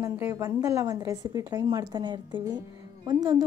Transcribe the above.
ಅಂದರೆ ಒಂದಲ್ಲ ಒಂದು ರೆಸಿಪಿ ಟ್ರೈ ಮಾಡ್ತಾನೆ ಇರ್ತೀವಿ. ಒಂದೊಂದು.